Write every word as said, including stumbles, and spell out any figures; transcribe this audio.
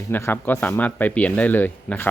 นะครับ ก็สามารถไปเปลี่ยนได้เลยนะครับ